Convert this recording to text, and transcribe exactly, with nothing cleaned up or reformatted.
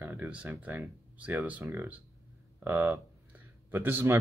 Kind of do the same thing. See how this one goes. Uh, but this is my